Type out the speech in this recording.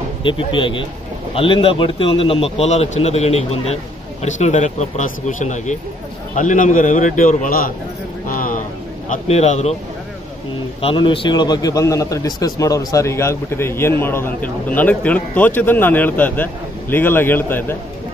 APP ಆಗಿ. ಅಲ್ಲಿಂದ ಬಡ್ತಿ ಒಂದು ನಮ್ಮ ಕೋಲಾರ ಚಿನ್ನದ ಗಣಿಗೆ ಬಂದೆ, additional director of prosecution ಆಗಿ. ಅಲ್ಲಿ ನಮಗೆ ರವಿರೆಡ್ಡಿ ಅವರು ಭಾಳ ಆತ್ಮೀಯರಾದರು. ಕಾನೂನು ವಿಷಯಗಳ ಬಗ್ಗೆ ಬಂದು ನನ್ನ ಹತ್ರ ಡಿಸ್ಕಸ್ ಮಾಡೋರು, ಸರ್ ಈಗ ಆಗ್ಬಿಟ್ಟಿದೆ, ಏನು ಮಾಡೋದು ಅಂತ ಹೇಳ್ಬಿಟ್ಟು ನನಗೆ ತೋಚಿದ್ದನ್ನು ನಾನು ಹೇಳ್ತಾ ಇದ್ದೆ, ಲೀಗಲಾಗಿ ಹೇಳ್ತಾ ಇದ್ದೆ.